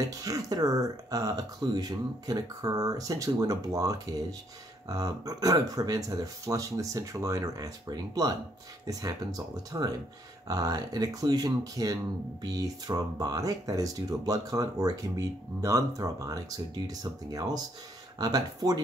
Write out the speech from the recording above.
A catheter occlusion can occur essentially when a blockage prevents either flushing the central line or aspirating blood. This happens all the time. An occlusion can be thrombotic, that is due to a blood clot, or it can be non-thrombotic, so due to something else. About 40